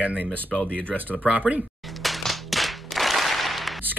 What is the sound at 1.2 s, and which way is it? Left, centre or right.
Speech, right.